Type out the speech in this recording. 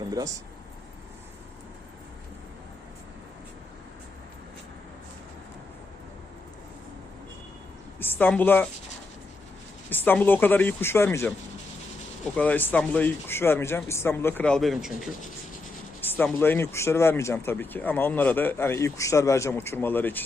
Biraz. İstanbul'a o kadar iyi kuş vermeyeceğim. O kadar İstanbul'a iyi kuş vermeyeceğim. İstanbul'da kral benim çünkü. İstanbul'a en iyi kuşları vermeyeceğim tabii ki. Ama onlara da hani iyi kuşlar vereceğim uçurmaları için.